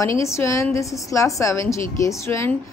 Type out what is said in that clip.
Morning student, this is class 7 GK student.